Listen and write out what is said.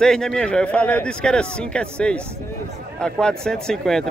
6, né, minha joia? Eu falei, eu disse que era 5, é 6. A 450.